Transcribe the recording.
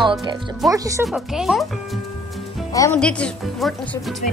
Oké, de bordjes op, oké. Want dit wordt natuurlijk de tweede.